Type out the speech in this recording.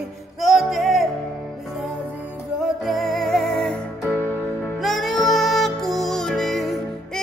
Zote, vizazi vyote. Nani wa.